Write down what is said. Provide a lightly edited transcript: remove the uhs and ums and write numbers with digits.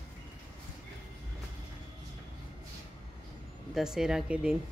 दशहरा के दिन।